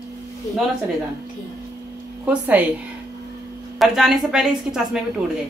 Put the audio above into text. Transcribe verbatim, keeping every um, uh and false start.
दोनों चले जाना। ठीक। खुश है ये। घर जाने से पहले इसके चश्मे भी टूट गए।